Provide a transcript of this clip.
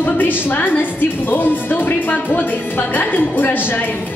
Пришла она с теплом, с доброй погодой, с богатым урожаем.